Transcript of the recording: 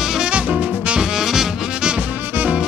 (no speech)